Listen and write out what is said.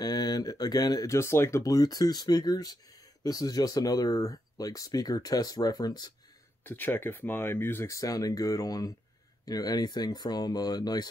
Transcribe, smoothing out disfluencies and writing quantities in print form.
And again, just like the Bluetooth speakers, this is just another like speaker test reference to check if my music's sounding good on, you know, anything from a nice